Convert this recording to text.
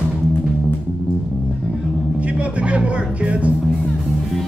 Keep up the good work, kids.